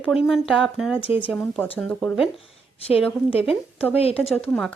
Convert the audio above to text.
পরিমাণটা আপনারা যে যেমন পছন্দ করবেন সেই রকম দেবেন, তবে এটা যত মাখা।